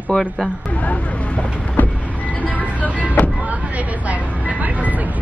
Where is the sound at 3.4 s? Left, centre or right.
Right.